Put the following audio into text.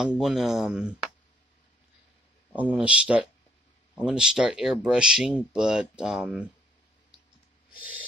I'm gonna start airbrushing, but.